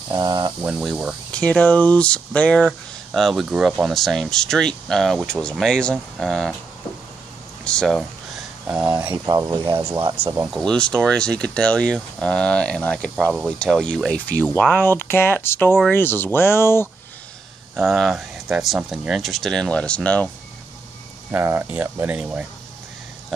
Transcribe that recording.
When we were kiddos there. We grew up on the same street, which was amazing. So he probably has lots of Uncle Lou stories he could tell you, and I could probably tell you a few Wildcat stories as well. If that's something you're interested in, let us know. Yeah, but anyway.